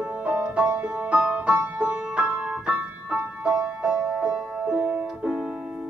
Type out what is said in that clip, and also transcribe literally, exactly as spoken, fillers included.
(no speech)